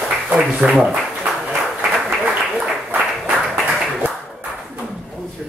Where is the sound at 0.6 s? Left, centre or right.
Right.